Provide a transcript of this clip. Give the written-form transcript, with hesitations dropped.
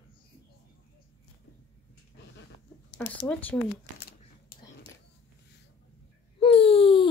А свечі. Ні.